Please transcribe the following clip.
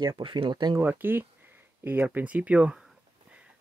Ya por fin lo tengo aquí. Y al principio.